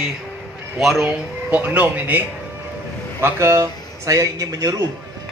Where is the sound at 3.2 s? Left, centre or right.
Right.